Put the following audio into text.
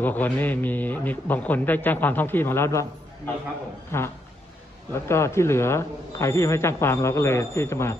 กว่าคนนี่มีบางคนได้แจ้งความท้องที่มาแล้วด้วย มีครับผม ฮะ แล้วก็ที่เหลือใครที่ไม่แจ้งความเราก็เลยที่จะมา